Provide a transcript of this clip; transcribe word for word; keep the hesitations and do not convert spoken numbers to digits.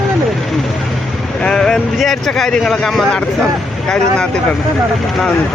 വിചാരിച്ച കാര്യങ്ങളൊക്കെ അമ്മ നടത്തി, കാര്യം നടത്തിയിട്ടുണ്ട്, നടന്നിട്ടുണ്ട്.